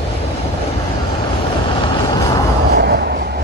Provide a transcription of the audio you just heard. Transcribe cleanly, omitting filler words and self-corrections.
(no speech)